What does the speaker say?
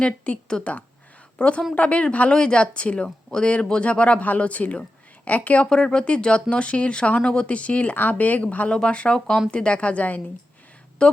তিক্ততা। প্রথমটা বেশ ভালোই যাচ্ছিল, ওদের বোঝাপড়া ভালো ছিল, একে অপরের প্রতি যত্নশীল, সহানুভূতিশীল, আবেগ ভালোবাসাও কমতি দেখা যায়নি।